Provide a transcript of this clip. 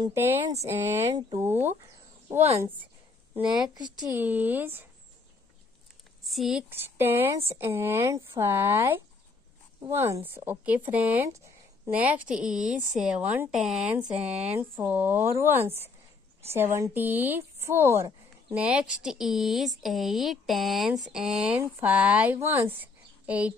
Tens and 2 ones. Next is 6 tens and 5 ones. Okay friends. Next is 7 tens and 4 ones. 74. Next is 8 tens and 5 ones. 8.